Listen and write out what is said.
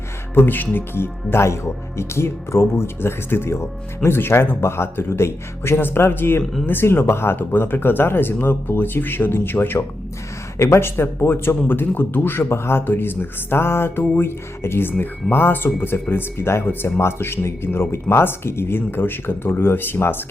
Помічники Дайго, які пробують захистити його. Ну і, звичайно, багато людей. Хоча насправді не сильно багато, бо, наприклад, зараз зі мною полетів ще один чувачок. Як бачите, по цьому будинку дуже багато різних статуй, різних масок, бо це, в принципі, Дайго — це масочник, він робить маски і він, коротше, контролює всі маски.